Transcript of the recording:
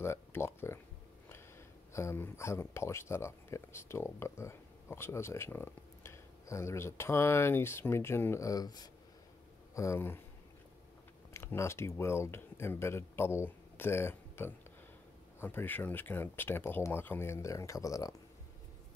That block there. I haven't polished that up yet. It's still got the oxidization on it. And there is a tiny smidgen of nasty weld embedded bubble there, but I'm pretty sure I'm just going to stamp a hallmark on the end there and cover that up.